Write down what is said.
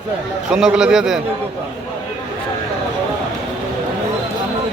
সুন্দর করে দিয়ে দেন।